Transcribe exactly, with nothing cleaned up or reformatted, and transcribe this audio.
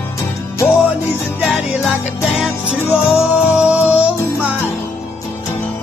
Boy needs a daddy like a dance to all mine.